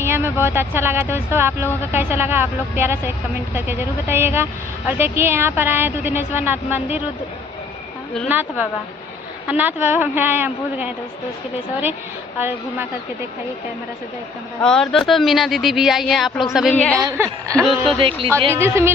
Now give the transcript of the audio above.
में बहुत अच्छा लगा दोस्तों। आप लोगों को कैसा लगा आप लोग प्यारा से एक कमेंट करके जरूर बताइएगा। और देखिए यहाँ पर आए हैं दुधनेश्वर नाथ मंदिर, नाथ बाबा, नाथ बाबा में आए हम भूल गए दोस्तों, उसके लिए सॉरी। और घुमा करके दिखाइए कैमरा से, बैक कैमरा। और दोस्तों मीना दीदी भी आई है, आप लोग सभी मिला दोस्तों देख लीजिए। दीदी से।